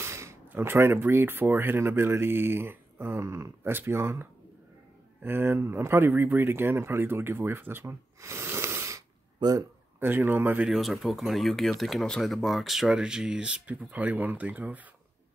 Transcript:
I'm trying to breed for hidden ability Espeon. And I'm probably rebreed again and probably do a giveaway for this one. But as you know, my videos are Pokemon and Yu-Gi-Oh! Thinking outside the box, strategies people probably won't think of.